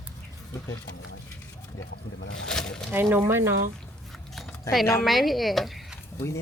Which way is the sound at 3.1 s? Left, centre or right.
Right.